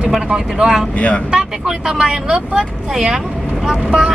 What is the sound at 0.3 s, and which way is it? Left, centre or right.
Speech, centre.